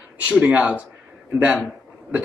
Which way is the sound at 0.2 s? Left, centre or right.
Centre.